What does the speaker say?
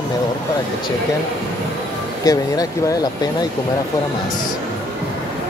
Comedor para que chequen que venir aquí vale la pena y comer afuera más.